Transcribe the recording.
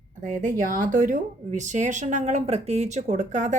അതായത് യാതൊരു വിശേഷണങ്ങളും പ്രത്യേകിച്ച് കൊടുക്കാതെ.